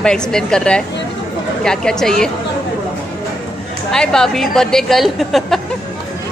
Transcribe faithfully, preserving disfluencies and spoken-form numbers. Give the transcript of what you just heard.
मैं एक्सप्लेन कर रहा है क्या क्या चाहिए. हाय भाभी, बर्थडे गर्ल.